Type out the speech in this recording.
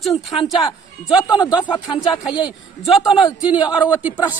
Chwng thansa, jotono dopha thansa khaiwi, jotono chini oro o Tiprasa.